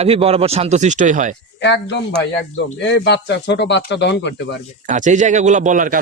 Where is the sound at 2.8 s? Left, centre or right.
Left.